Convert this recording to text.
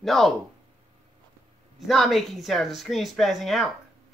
No! It's not making sounds. The screen is spazzing out.